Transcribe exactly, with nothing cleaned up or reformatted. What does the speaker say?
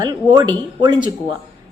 ஓடி ஒளிஞ்சுக்குவா.